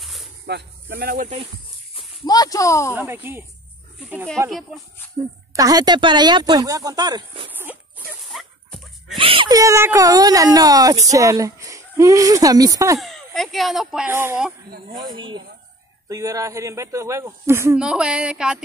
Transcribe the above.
Va, dame la vuelta ahí. ¡Mocho! Dame aquí. En el palo. Aquí, pues. Tajete para allá, pues. Te voy a contar. Y anda con una. No, chele. A mí sabe. Es que yo no puedo, vos. No, y tú yo era el invento de juego. No juegue de Katy.